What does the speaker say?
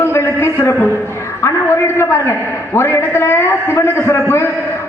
தெய்வங்களுக்கு சிறப்பு. ஆனா ஒரு இடத்துல பாருங்க, ஒரு இடத்துல சிவனுக்கு சிறப்பு,